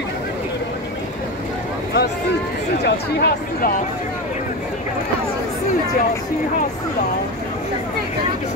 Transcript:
497号4楼，497号4楼。